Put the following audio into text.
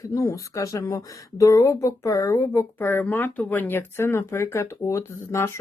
Ну, скажімо, доробок, переробок, перематувань, як це, наприклад, от з нашою.